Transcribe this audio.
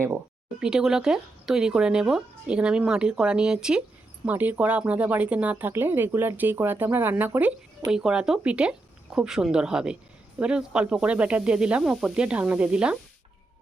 নেব। পিঠেগুলোকে তৈরি করে নেব। এখানে আমি মাটির কড়া নিয়েছি। মাটির কড়া আপনাদের বাড়িতে না থাকলে রেগুলার যেই কড়াতে আমরা রান্না করি ওই কড়াতেও পিঠে খুব সুন্দর হবে। এবারে অল্প করে ব্যাটার দিয়ে দিলাম, ওপর দিয়ে ঢাকনা দিয়ে দিলাম।